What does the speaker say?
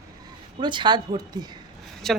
পুরো ছাদ ভর্তি। চলো।